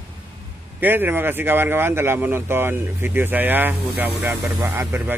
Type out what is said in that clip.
Oke, terima kasih kawan-kawan telah menonton video saya. Mudah-mudahan bermanfaat.